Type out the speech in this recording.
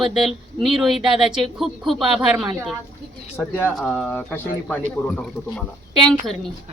बद्दल मी रोहितदादाचे खूप खूप आभार मानते. सध्या कशाने पाणी पुरवठा होतो तुम्हाला? टँकरनी.